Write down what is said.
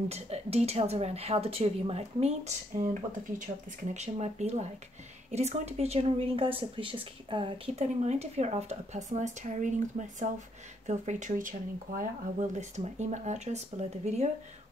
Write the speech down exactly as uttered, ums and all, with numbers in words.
details around how the two of you might meet and what the future of this connection might be like. It is going to be a general reading, guys, so please just uh, keep that in mind. If you're after a personalized tarot reading with myself, feel free to reach out and inquire. I will list my email address below the video.